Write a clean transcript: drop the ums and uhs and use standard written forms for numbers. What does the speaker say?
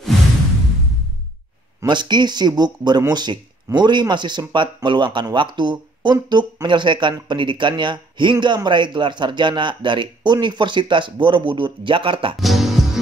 Meski sibuk bermusik, Muri masih sempat meluangkan waktu untuk menyelesaikan pendidikannya hingga meraih gelar sarjana dari Universitas Borobudur, Jakarta.